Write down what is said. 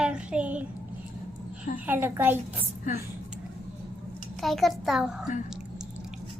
Friend, hello guys, काय करता हो?